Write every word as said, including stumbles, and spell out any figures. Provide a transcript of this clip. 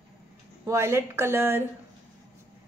Violet colour.